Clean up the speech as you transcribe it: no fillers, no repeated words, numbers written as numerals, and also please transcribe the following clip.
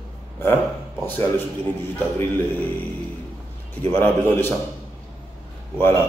Hein? Pensez à le soutenir 18 avril et Kedjevara a besoin de ça. Voilà.